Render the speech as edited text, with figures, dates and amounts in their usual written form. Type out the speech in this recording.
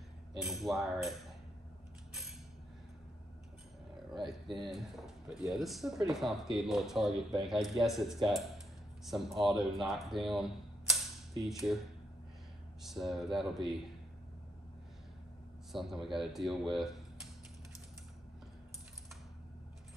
And wire it right then. But yeah, this is a pretty complicated little target bank. I guess it's got some auto knockdown feature. So that'll be something we got to deal with.